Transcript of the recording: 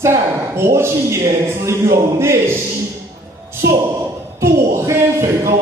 赞国庆爷之永烈溪，宋渡黑水沟。